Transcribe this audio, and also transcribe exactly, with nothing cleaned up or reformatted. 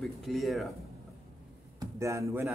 Bit clearer than when I.